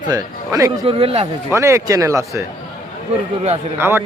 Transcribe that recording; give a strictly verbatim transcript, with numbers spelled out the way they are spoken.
আছে অনেক। গরু টরু এলে আছে। অনেক চ্যানেল আছে। গরু টরু আছে রে। আমার।